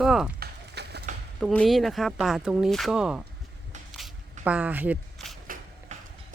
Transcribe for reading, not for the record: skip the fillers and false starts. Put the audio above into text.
ก็ ตรงนี้นะคะ ป่าตรงนี้ก็ ป่าเห็ด